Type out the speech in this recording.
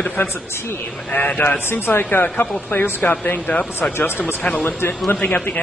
Defensive team, and it seems like a couple of players got banged up. I saw Justin was kind of limping at the